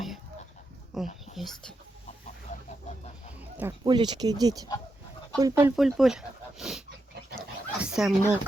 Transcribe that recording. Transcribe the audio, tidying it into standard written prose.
О, есть. Так, пулечки, йдіть. Пуль, пуль, пуль, пуль. Все мокре.